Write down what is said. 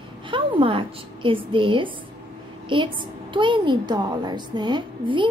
How much is this? It's $20, né?